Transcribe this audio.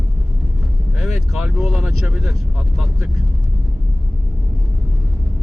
Evet, kalbi olan açabilir. Atlattık.